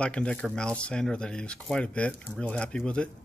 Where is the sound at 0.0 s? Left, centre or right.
Centre.